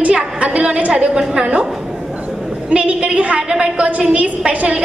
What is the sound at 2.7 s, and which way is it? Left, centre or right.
Speech, right.